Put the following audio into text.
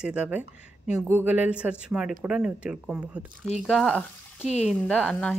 ಇದ್ದಾವೆ. ನೀವು ಗೂಗಲಲ್ಲಿ ಸರ್ಚ್ ಮಾಡಿ ಕೂಡ ನೀವು ತಿಳ್ಕೊಬಹುದು. ಈಗ ಅಕ್ಕಿಯಿಂದ ಅನ್ನ.